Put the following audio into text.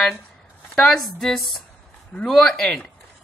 And touch this lower end.